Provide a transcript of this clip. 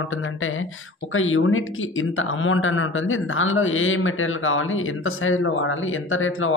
ఉంటుందంటే ఒక యూనిట్కి ఇంత అమౌంట్ అని ఉంటుంది. దానిలో ఏ ఏ మెటీరియల్ కావాలి, ఎంత సైజులో వాడాలి, ఎంత రేట్లో.